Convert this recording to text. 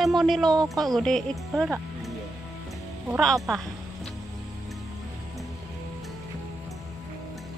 Lemone lo kok gede Iqbal ra? Iya. Ora apa?